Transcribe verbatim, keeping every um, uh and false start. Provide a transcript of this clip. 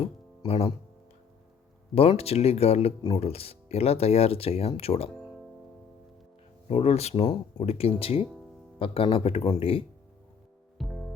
మనం burnt chilli garlic noodles ఎలా తయారు చేయాలో చూద్దాం. నూడిల్స్ను ఉడికించి పక్కన పెట్టుకోండి.